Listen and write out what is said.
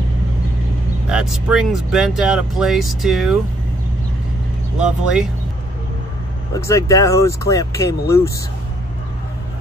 That spring's bent out of place too. Lovely. Looks like that hose clamp came loose.